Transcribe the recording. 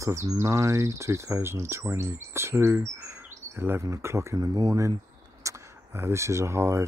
Of May 2022, 11 o'clock in the morning. This is a hive.